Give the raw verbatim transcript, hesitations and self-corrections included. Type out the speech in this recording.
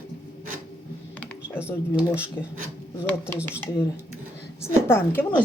Ще зо дві ложки, зо три, зо чотири. Сметанки, воно.